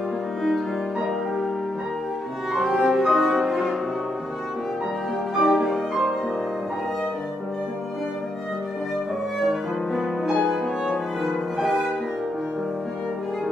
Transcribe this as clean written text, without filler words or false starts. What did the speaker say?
(no speech)